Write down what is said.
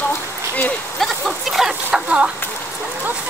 だってそっちから来たから。